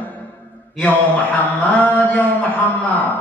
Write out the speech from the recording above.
Ё Муҳаммад, ё Муҳаммад.